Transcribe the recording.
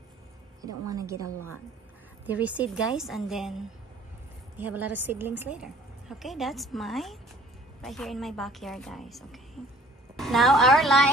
I don't want to get a lot. They reseed, guys, and then they have a lot of seedlings later. Okay, that's my right here in my backyard, guys. Okay. Now our life.